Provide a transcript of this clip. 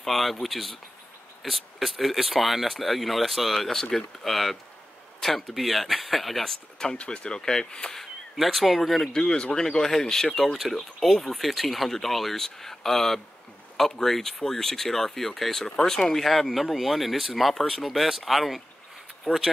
Which is it's fine. That's, you know, that's a good temp to be at. I got tongue twisted. Okay. Next one we're gonna do is we're gonna go ahead and shift over to the over $1,500 upgrades for your 68 RFE. Okay, so the first one we have, number one, and this is my personal best. I don't, fourth gen.